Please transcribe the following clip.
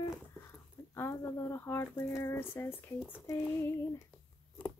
With all the little hardware, it says Kate Spade.